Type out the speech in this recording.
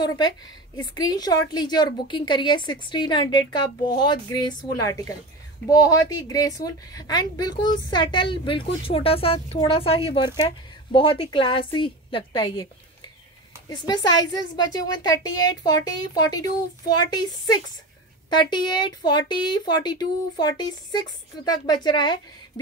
रुपए। स्क्रीनशॉट लीजिए और बुकिंग करिए। 1600 का बहुत ग्रेसफुल आर्टिकल, बहुत ही ग्रेसफुल एंड बिल्कुल सटल, बिल्कुल छोटा सा थोड़ा सा ही वर्क है, बहुत ही क्लासी लगता है ये। इसमें साइजेस बचे हुए 38, 40, 42, 46, 38, 40, 42, 46 तक बच रहा है।